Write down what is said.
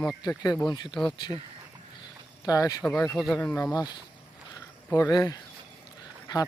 থেকে বঞ্চিত হচ্ছি। তাই সবাই ফজরের নামাজ পড়ে।